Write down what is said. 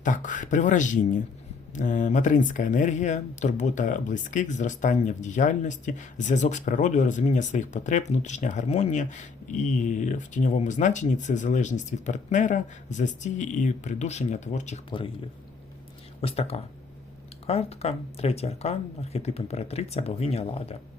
Так, при ворожінні. Материнська енергія, турбота близьких, зростання в діяльності, зв'язок з природою, розуміння своїх потреб, внутрішня гармонія і в тіньовому значенні це залежність від партнера, застій і придушення творчих поривів. Ось така картка, третій аркан, архетип імператриця, богиня Лада.